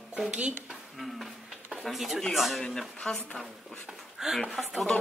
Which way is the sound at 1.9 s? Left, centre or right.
Centre.